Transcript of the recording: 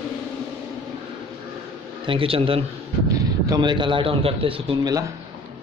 Thank you Chandan. कमरे का light on करते सुकून मिला।